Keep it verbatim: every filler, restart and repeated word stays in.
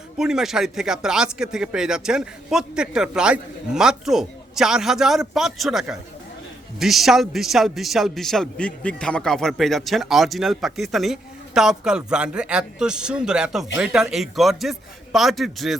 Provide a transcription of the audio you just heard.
পূর্ণিমা শাড়ি থেকে আপনারা আজকে থেকে পেয়ে যাচ্ছেন প্রত্যেকটার প্রাইস মাত্র চার হাজার পাঁচশো টাকায়। বিশাল বিশাল বিশাল বিশাল বিগ বিগ ধামাকা অফার পেয়ে যাচ্ছেন অরিজিনাল পাকিস্তানি তাওয়াক্কাল ব্র্যান্ডের এত সুন্দর, এত বেটার এই gorgeous party dress.